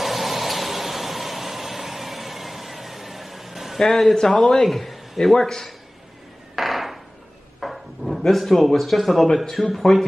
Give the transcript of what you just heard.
And it's a hollow egg. It works. This tool was just a little bit too pointy.